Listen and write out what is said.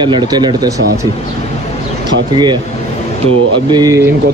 लड़ते लड़ते साथ ही थक गया। तो अभी इनको।